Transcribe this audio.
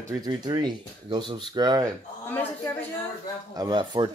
333. Go subscribe. How many subscribers you have? I'm at 4.